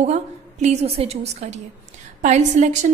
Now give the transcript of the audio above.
होगा, प्लीज़ उसे चूज़ करिए। Pile selection.